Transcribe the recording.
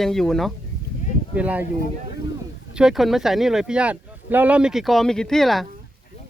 ยังอยู่เนาะ เวลาอยู่ ช่วยคนมาใส่นี่เลยพี่ญาติแล้วเรามีกี่กอมีกี่ที่ล่ะ?